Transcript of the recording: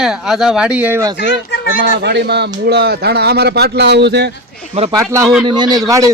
આજ આ વાડી આવ્યા છે, એમાં વાડીમાં મૂળા, ધાણા. આ મારા પાટલા આવું છે, મારા પાટલા આવું ને એની જ વાડી.